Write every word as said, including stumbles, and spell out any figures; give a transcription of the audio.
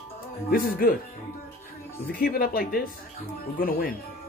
This is good. If we keep it up like this, we're gonna win.